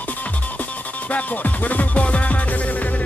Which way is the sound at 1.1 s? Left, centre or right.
Left.